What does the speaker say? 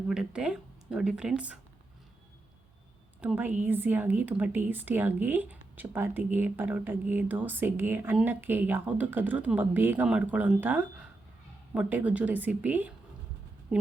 ಬಿಡುತ್ತೆ. ನೋಡಿ ಫ್ರೆಂಡ್ಸ್, ತುಂಬ ಈಸಿಯಾಗಿ ತುಂಬ ಟೇಸ್ಟಿಯಾಗಿ ಚಪಾತಿಗೆ, ಪರೋಟಾಗೆ, ದೋಸೆಗೆ, ಅನ್ನಕ್ಕೆ ಯಾವುದಕ್ಕಾದ್ರೂ ತುಂಬ ಬೇಗ ಮಾಡ್ಕೊಳ್ಳೋಂಥ ಮೊಟ್ಟೆ ಗೊಜ್ಜು ರೆಸಿಪಿ.